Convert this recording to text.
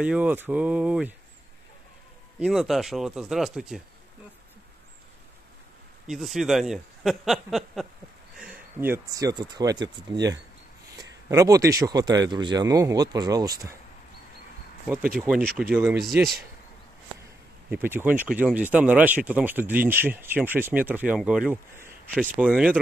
Поет, ой. И Наташа вот, здравствуйте. И до свидания. Нет, все, тут хватит тут мне. Работы еще хватает, друзья. Ну, вот, пожалуйста. Вот потихонечку делаем и здесь. И потихонечку делаем здесь. Там наращивать, потому что длиннее, чем 6 метров, я вам говорил. 6,5 метров.